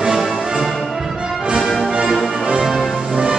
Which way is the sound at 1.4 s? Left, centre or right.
Centre.